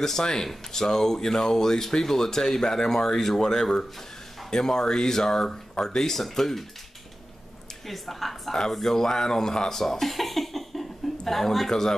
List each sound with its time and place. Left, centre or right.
0.2 s speech: centre
6.1 s speech: centre
7.8 s a woman's voice: centre